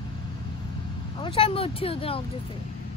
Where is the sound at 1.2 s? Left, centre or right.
Centre.